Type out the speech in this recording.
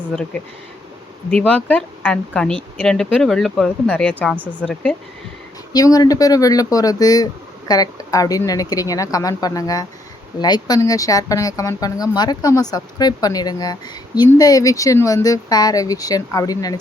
இருக்குது. திவாகர் அண்ட் கனி ரெண்டு பேரும் வெளில போகிறதுக்கு நிறைய சான்சஸ் இருக்குது. இவங்க ரெண்டு பேரும் வெளில போகிறது கரெக்ட் அப்படின்னு நினைக்கிறீங்கன்னா கமெண்ட் பண்ணுங்கள். லைக் பண்ணுங்கள், ஷேர் பண்ணுங்கள், கமெண்ட் பண்ணுங்கள். மறக்காமல் சப்ஸ்கிரைப் பண்ணிவிடுங்க. இந்த எவிக்ஷன் வந்து ஃபேர் எவிக்ஷன் அப்படின்னு நினச்சி.